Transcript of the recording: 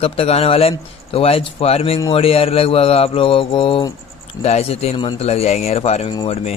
कब तक आने वाला है। तो guys farming mode यार लगभग आप लोगों को 2.5 से 3 मंथ लग जाएंगे यार फार्मिंग मोड में।